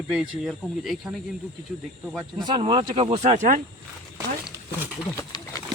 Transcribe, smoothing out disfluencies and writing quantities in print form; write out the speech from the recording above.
পেয়েছি এরকম কিছু। এখানে কিন্তু কিছু দেখতে পাচ্ছি না। নিশান মনে হচ্ছে কেউ বসে আছে, হ্যাঁ?